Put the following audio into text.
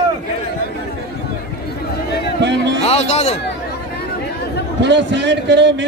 हाँ उस्ताद। थोड़ा साइड करो।